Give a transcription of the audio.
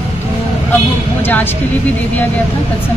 तो अब वो जांच के लिए भी दे दिया गया था। तत्समय।